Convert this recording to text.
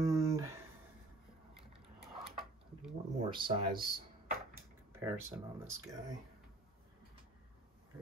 And do one more size comparison on this guy.